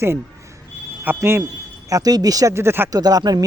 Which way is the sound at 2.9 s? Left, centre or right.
Right.